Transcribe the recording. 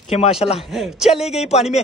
कि माशाल्लाह चली गई पानी में।